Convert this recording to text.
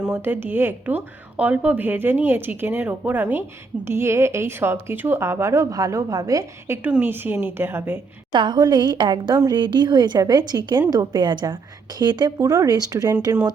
মধ্যে দিয়ে একটু অল্প ভেজে নিয়ে চিকেনের ওপর আমি দিয়ে এই সব কিছু আবারও ভালোভাবে একটু মিশিয়ে নিতে হবে। তাহলেই একদম রেডি হয়ে যাবে চিকেন দো পেঁয়াজা। খেতে পুরো রেস্টুরেন্টের মতো।